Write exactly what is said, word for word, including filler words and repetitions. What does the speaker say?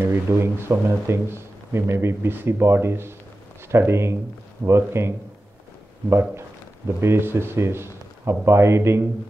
May be doing so many things, we may be busy bodies, studying, working, but the basis is abiding.